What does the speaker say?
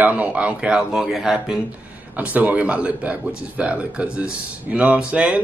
I don't care how long it happened. I'm still gonna get my lip back, which is valid, cause it's, you know what I'm saying?